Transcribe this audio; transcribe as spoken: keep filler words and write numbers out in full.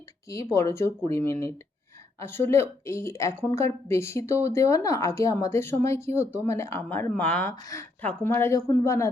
কি বড় জোর কুড়ি মিনিট। আসলে এই এখনকার বেশি তো দেওয়া না, আগে আমাদের সময় কী হতো, মানে আমার মা ঠাকুমারা যখন বানাতো।